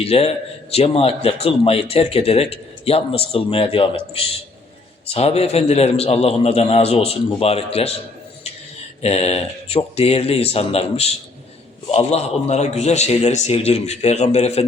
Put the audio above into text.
Cemaatle kılmayı terk ederek yalnız kılmaya devam etmiş. Sahabe efendilerimiz, Allah onlardan razı olsun, mübarekler. Çok değerli insanlarmış. Allah onlara güzel şeyleri sevdirmiş. Peygamber Efendimiz.